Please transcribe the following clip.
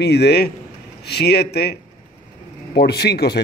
Mide 7 por 5 centímetros.